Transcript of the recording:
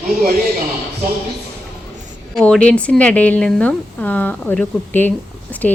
നമുക്ക് വഴിയെ കാണാം. Song please. ഓഡിയൻസിന്റെ ഇടയിൽ നിന്നും ഒരു കുട്ടിയെ.